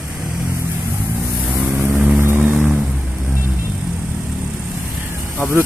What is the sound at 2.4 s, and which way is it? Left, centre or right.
Vehicle, right.